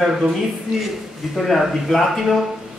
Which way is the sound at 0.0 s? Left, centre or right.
Centre.